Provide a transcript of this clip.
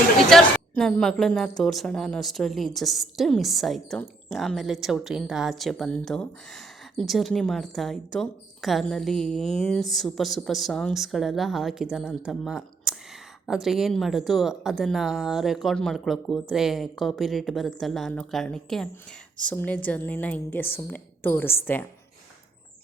ನನ್ನ ಮಗಳನ್ನ ತೋರಿಸೋಣ ಅನ್ನೋಷ್ಟರಲ್ಲಿ ಜಸ್ಟ್ ಮಿಸ್ ಆಯಿತು. ಆಮೇಲೆ ಚೌಟ್ರಿಯಿಂದ ಆಚೆ ಬಂದು ಜರ್ನಿ ಮಾಡ್ತಾಯಿದ್ದು. ಕಾರ್ನಲ್ಲಿ ಸೂಪರ್ ಸೂಪರ್ ಸಾಂಗ್ಸ್ಗಳೆಲ್ಲ ಹಾಕಿದ್ದ ನನ್ನ ತಮ್ಮ. ಆದರೆ ಏನು ಮಾಡೋದು, ಅದನ್ನು ರೆಕಾರ್ಡ್ ಮಾಡ್ಕೊಳಕ್ಕೆ ಹೋದರೆ ಕಾಪಿರೈಟ್ ಬರುತ್ತಲ್ಲ ಅನ್ನೋ ಕಾರಣಕ್ಕೆ ಸುಮ್ಮನೆ ಜರ್ನಿನ ಹಿಂಗೆ ಸುಮ್ಮನೆ ತೋರಿಸ್ದೆ.